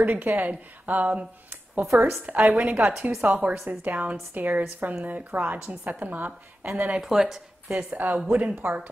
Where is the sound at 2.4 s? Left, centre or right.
Right.